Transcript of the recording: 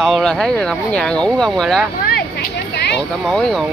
Là thấy là nằm ở nhà ngủ không rồi đó. Ủa cá mối ngon.